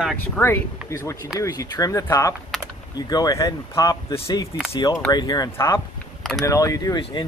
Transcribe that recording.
Acts great because what you do is you trim the top, you go ahead and pop the safety seal right here on top, and then all you do is in